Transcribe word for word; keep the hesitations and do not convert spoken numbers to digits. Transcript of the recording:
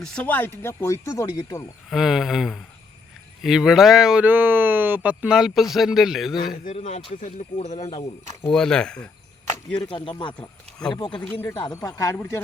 ഉത്സവമായിട്ടില്ല, കൊയ്ത്ത് തുടങ്ങിയിട്ടുള്ളൂ. ആ, ആ. ഇവിടെ ഒരു പത്ത് നാൽപ്പത് സെന്റ് അല്ലേ ഇത്? ഇതൊരു നാല്പത് സെന്റിൽ കൂടുതലുണ്ടാവുള്ളൂ. പോലെ. ഈ ഒരു കണ്ടം മാത്രം. ഇതിന്റെ പൊക്കത്തേക്ക് ഉണ്ട് കേട്ടോ. അത് പ- കാട് പിടിച്ച.